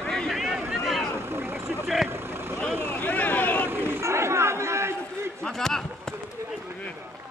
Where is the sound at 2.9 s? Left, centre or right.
Centre.